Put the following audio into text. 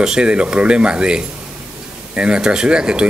De los problemas de nuestra ciudad, que estoy.